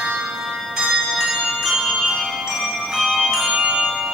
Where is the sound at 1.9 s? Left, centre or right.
Centre.